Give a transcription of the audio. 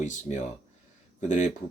있으며 그들의